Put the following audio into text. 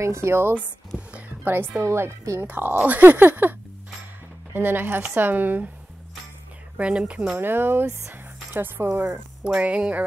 Heels, but I still like being tall. And then I have some random kimonos just for wearing.